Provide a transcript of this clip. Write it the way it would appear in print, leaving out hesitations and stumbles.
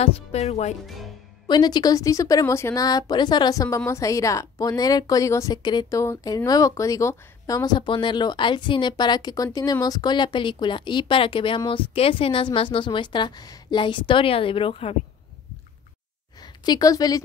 Súper guay. Bueno chicos, estoy súper emocionada, por esa razón vamos a ir a poner el código secreto, el nuevo código, vamos a ponerlo al cine para que continuemos con la película y para que veamos qué escenas más nos muestra la historia de Brookhaven. Chicos, feliz.